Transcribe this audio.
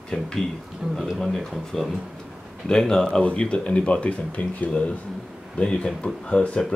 Can pee. That one can confirm. Then I will give the antibiotics and painkillers. Then you can put her separate.